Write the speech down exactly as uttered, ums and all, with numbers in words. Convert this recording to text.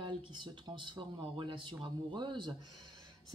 Qui se transforme en relation amoureuse.